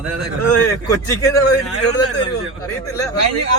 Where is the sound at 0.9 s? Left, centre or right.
Centre.